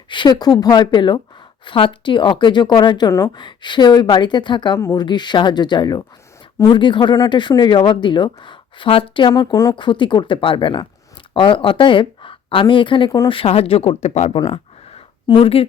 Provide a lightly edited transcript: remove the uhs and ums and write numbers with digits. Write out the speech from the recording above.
সে খুব ভয় পেল। ফাঁদটি অকেজো করার জন্য সে ওই বাড়িতে থাকা মুরগির সাহায্য চাইল। মুরগি ঘটনাটা শুনে জবাব দিল, ফাঁদটি আমার কোনো ক্ষতি করতে পারবে না, অতএব আমি এখানে কোনো সাহায্য করতে পারবো না। মুরগির।